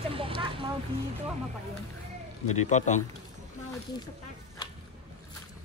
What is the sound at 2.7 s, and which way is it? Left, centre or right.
Speech, left.